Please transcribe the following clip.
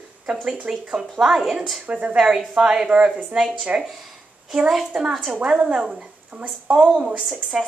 completely compliant with the very fibre of his nature, he left the matter well alone and was almost successful.